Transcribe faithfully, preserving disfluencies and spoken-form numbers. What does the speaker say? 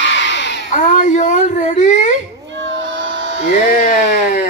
Are you all ready? Yes.